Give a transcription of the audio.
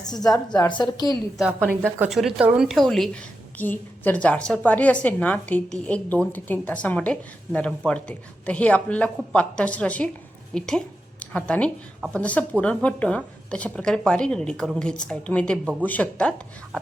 जाडसर केली तर आपण एकदा कचोरी तळून ठेवली की जर जाडसर पारी असेल ना, ती ती एक 2 ते 3 तासामध्ये नरम पडते. तर हे आपल्याला खूप पातळसर अशी इथे हाताने आपण जसं पुरण भरतो ना, तशा प्रकारे पारी रेडी करून घ्यायचं आहे. तुम्ही ते बघू शकतात.